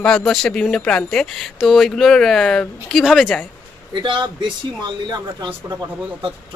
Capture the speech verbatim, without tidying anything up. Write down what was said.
ভারতবর্ষের বিভিন্ন প্রান্তে, তো এগুলোর আহ, কিভাবে যায়? এটা বেশি মাল নিলে আমরা ট্রান্সপোর্টে পাঠাবো, অর্থাৎ।